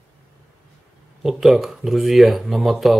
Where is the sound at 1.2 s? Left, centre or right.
Centre.